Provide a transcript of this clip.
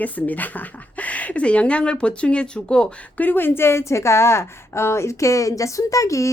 겠습니다. 그래서 영양을 보충해 주고, 그리고 이제 제가 이렇게 이제 순닭이.